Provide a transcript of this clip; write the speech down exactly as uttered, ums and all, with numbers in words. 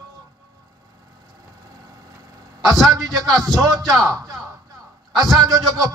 اسان جي جيڪا سوچ آ، اسان جو جيڪو۔